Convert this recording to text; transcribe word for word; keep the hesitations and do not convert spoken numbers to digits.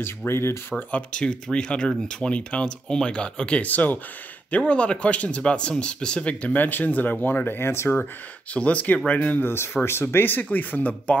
Is rated for up to three hundred twenty pounds. Oh my God. Okay, so there were a lot of questions about some specific dimensions that I wanted to answer. So let's get right into this first. So basically from the bottom